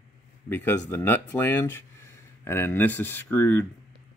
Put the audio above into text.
because of the nut flange, and then this is screwed.